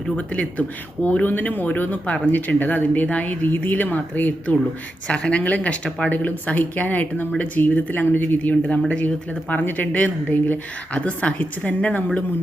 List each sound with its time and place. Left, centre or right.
0.2 s speech: left
5.0 s speech: centre